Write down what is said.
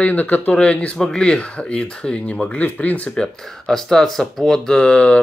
Которые не смогли и не могли, в принципе, остаться под